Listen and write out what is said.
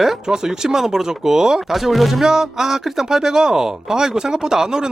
좋았어. 60만원 벌어줬고. 다시 올려주면, 아, 크리당 800원. 아, 이거 생각보다 안 오르네.